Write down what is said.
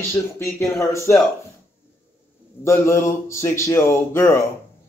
Speaking herself, the little 6-year-old girl.